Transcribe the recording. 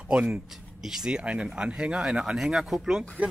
Und ich sehe einen Anhänger, eine Anhängerkupplung.